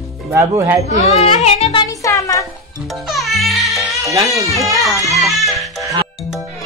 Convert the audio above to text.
बाबू happy Holi. हेने बानी सामा। जान।